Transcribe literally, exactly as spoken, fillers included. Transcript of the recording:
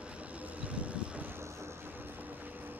(no speech)